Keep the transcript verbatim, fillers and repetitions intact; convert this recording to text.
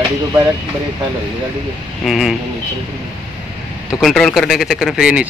गाड़ी तो brake brake fail हो गई गाड़ी की। हम्म। नीचे उतर गई। तो कंट्रोल करने के चक्कर में फिर ये नीचे।